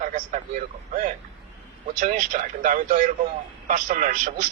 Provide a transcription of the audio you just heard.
তার কাছে থাকবো এরকম। হ্যাঁ, বুঝছো জিনিসটা? কিন্তু আমি তো এরকম পার্সন না, বুঝতে।